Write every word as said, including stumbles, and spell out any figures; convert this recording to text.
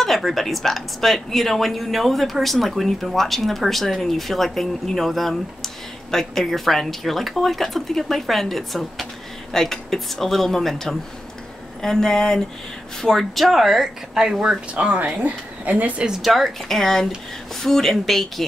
Everybody's bags, but you know, when you know the person, like when you've been watching the person and you feel like they, you know them, like they're your friend, you're like, oh, I've got something of my friend. It's so like, it's a little momentum. And then for dark, I worked on, and this is dark and food and baking.